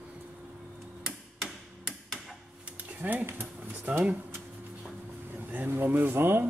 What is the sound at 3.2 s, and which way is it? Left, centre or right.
Speech, right.